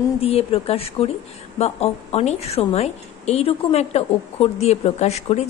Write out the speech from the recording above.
দিয়ে প্রকাশ করি, বা অনেক সময় এইরকম একটা অক্ষর দিয়ে প্রকাশ করি।